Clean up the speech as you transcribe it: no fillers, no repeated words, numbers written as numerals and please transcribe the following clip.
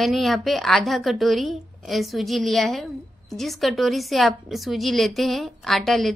मैंने यहाँ पे आधा कटोरी सूजी लिया है। जिस कटोरी से आप सूजी लेते हैं, आटा लेते।